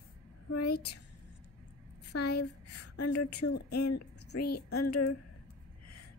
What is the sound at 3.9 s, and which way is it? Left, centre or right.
Speech, left.